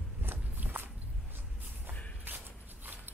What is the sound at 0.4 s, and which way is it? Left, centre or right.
Walk, right.